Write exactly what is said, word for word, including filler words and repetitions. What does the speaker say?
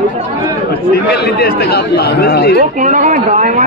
Single নিতে আসতে কাতলা, বুঝলি? ও কোনো রকমের গায়ে।